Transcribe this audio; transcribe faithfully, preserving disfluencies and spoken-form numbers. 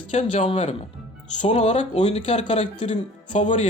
Can verme. Son olarak oyundaki her karakterin favori.